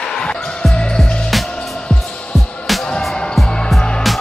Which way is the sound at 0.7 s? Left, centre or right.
Centre.